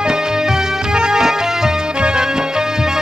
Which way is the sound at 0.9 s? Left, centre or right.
Right.